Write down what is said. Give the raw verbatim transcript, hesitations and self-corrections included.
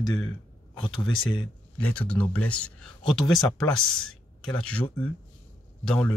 De retrouver ses lettres de noblesse, retrouver sa place qu'elle a toujours eue dans le